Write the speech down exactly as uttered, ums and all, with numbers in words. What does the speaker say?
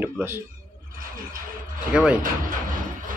Plus, ठीक है भाई।